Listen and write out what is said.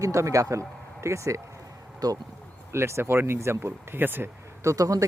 কিন্তু আমি গাফেল, ঠিক আছে? তো let's say for an example, ঠিক আছে? তো তখন।